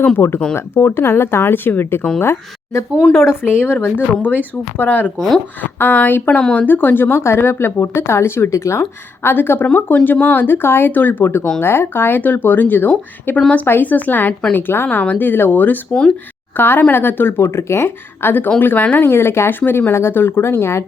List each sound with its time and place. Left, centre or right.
0.2 s speech: left
3.1 s speech: centre
3.4 s speech: left
6.4 s speech: centre
6.7 s speech: left
14.8 s speech: left
15.9 s speech: centre
16.6 s speech: left
19.0 s speech: left